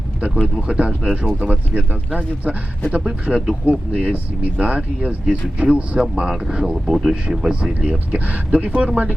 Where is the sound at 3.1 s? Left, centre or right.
Centre.